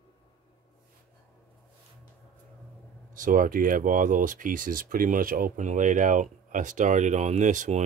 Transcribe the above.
So after you have all those pieces pretty much open and laid out, I started on this one.